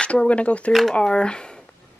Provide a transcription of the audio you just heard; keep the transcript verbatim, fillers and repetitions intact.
Drawer we're gonna go through are